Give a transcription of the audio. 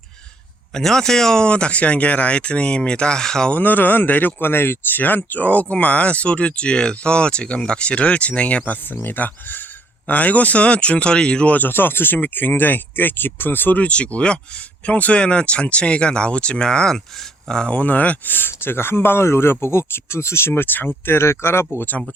안녕하세요. 낚시한개 라이트닝입니다. 오늘은 내륙권에 위치한 조그만 소류지에서 지금 낚시를 진행해 봤습니다. 이곳은 준설이 이루어져서 수심이 굉장히 꽤 깊은 소류지고요. 평소에는 잔챙이가 나오지만 오늘 제가 한 방을 노려보고 깊은 수심을 장대를 깔아보고자 한번